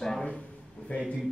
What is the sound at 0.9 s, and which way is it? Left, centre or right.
Speech, left.